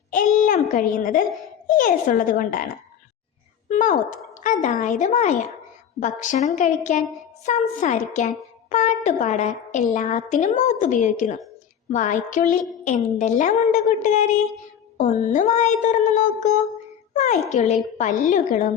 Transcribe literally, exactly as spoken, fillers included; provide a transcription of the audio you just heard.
എല്ലാം കഴിയുന്നത് ഇയേഴ്സ് ഉള്ളത് കൊണ്ടാണ്. മൗത്ത്, അതായത് വായ. ഭക്ഷണം കഴിക്കാൻ, സംസാരിക്കാൻ, പാട്ടുപാടാൻ എല്ലാത്തിനും മൗത്ത് ഉപയോഗിക്കുന്നു. വായ്ക്കുള്ളിൽ എന്തെല്ലാം ഉണ്ട് കൂട്ടുകാരെ? ഒന്ന് വായ തുറന്നു നോക്കൂ. വായ്ക്കുള്ളിൽ പല്ലുകളും.